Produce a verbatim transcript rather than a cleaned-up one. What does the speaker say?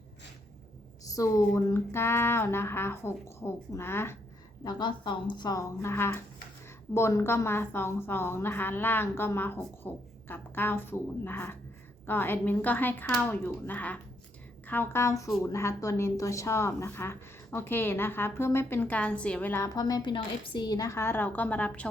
ศูนย์ เก้า นะคะ หก หก นะ แล้วก็ สอง สอง นะคะ บนก็มา สอง สอง นะคะ ล่างก็มา หก หก กับ เก้า ศูนย์ นะคะ ก็แอดมินก็ให้เข้าอยู่นะคะ เข้า เก้าสิบ นะคะ ตัวเน้นตัวชอบนะคะ โอเคนะคะ เพื่อไม่เป็นการเสียเวลาพ่อแม่พี่น้อง FC นะคะ เราก็มารับชม